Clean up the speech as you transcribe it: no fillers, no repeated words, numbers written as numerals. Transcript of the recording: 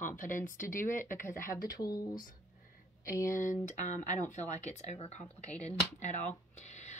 Confidence to do it because I have the tools and I don't feel like it's overcomplicated at all.